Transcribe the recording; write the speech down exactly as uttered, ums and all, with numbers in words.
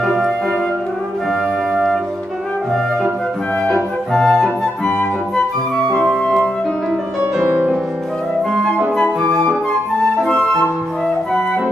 (no speech)